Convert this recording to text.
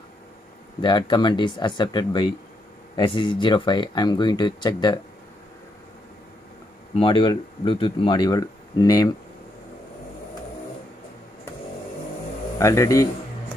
The add command is accepted by SC05. I am going to check the module, Bluetooth module name. Already.